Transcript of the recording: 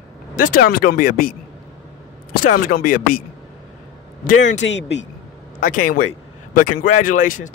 This time it's going to be a beating. This time it's going to be a beating. Guaranteed beating. I can't wait. But congratulations.